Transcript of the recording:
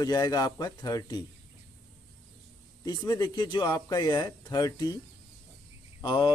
हो जाएगा आपका 30। तो इसमें देखिए जो आपका यह है 30 और।